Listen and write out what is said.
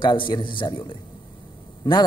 Si es necesario. Le dije. Nada.